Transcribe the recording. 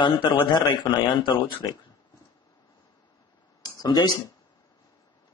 અંતર વધારે રાખ્યું ને અહીંયા અંતર ઓછું રાખ્યું. સમજાય છે ને?